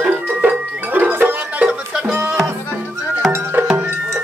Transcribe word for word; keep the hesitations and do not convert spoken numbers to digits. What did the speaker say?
もっと下がんないとぶつかります。